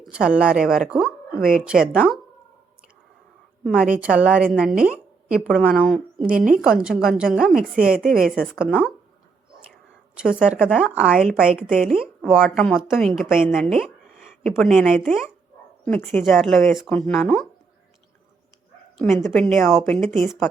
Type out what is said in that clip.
చల్లారే వరకు వెయిట్ చేద్దాం. మరి చల్లారిందండి. ఇప్పుడు మనం దీన్ని కొంచెం కొంచెంగా మిక్సీ అయితే వేసేసుకుందాం. చూసారు కదా, ఆయిల్ పైకి తేలి వాటర్ మొత్తం ఇంకిపోయిందండి. ఇప్పుడు నేనైతే మిక్సీ జార్లో వేసుకుంటున్నాను. మెంతిపిండి ఆవపిండి తీసి.